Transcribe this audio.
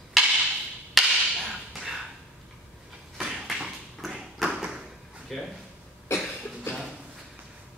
Okay.